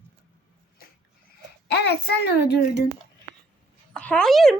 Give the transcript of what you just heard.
Evet, sen öldürdün. Hayır.